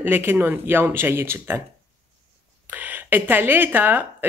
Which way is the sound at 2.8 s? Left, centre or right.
Right.